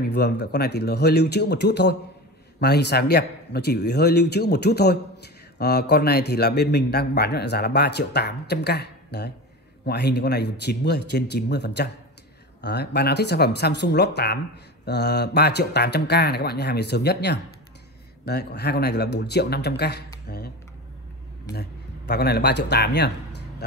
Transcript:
Mình vừa con này thì nó hơi lưu trữ một chút thôi, màn hình sáng đẹp, nó chỉ hơi lưu trữ một chút thôi. Con này thì là bên mình đang bán giá là 3.800.000. Đấy, ngoại hình thì con này 90 trên 90%. Đấy, bạn nào thích sản phẩm Samsung Note 8 3.800.000 này các bạn nhé, hàng mình sớm nhất nhá. Đấy, hai con này thì là 4.500.000. Đấy. Này, và con này là 3.800.000 nhá.